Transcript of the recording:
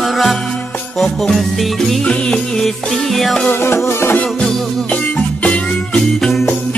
รักก็คงสีเสียว